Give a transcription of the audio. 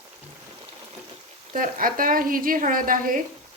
तर आता ही जी हळद आहे.